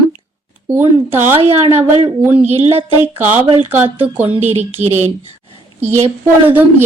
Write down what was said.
உன் தாயானவள் உன் இல்லத்தை காவல் காத்து கொண்டிருக்கிறேன். எப்பொழுதும்.